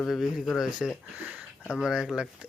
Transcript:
বিক্রি করা হয়েছে। আমরা 1 লাখ।